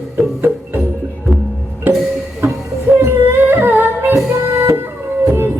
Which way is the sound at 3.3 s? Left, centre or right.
Right.